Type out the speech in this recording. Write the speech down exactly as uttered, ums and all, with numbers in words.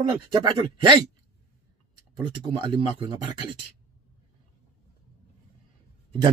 Capacoli hey politique ma alimma ko nga barakaliti.